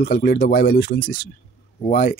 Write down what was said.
Calculate the y value students. Y.